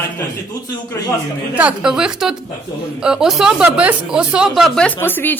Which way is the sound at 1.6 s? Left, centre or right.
Centre.